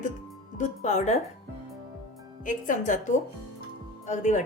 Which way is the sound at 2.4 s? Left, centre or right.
Left.